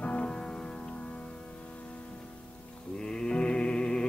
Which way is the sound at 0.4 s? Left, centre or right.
Centre.